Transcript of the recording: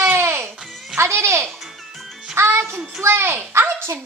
Yay! I did it! I can play! I can